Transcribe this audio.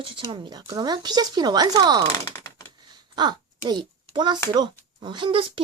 추천합니다. 그러면 fidget spinner 완성! 아, 네, 보너스로 hand.